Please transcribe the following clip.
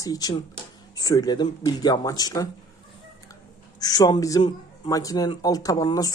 için söyledim, bilgi amaçlı. Şu an bizim makinenin alt tabanına.